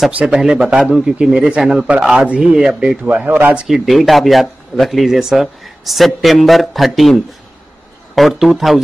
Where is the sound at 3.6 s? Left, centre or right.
Centre.